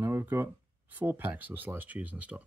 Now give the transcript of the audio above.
Now we've got 4 packs of sliced cheese in stock.